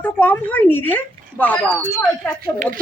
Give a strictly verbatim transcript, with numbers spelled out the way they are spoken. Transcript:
তো কম হয়নি রে বাবা। কি হয়েছে? আচ্ছা।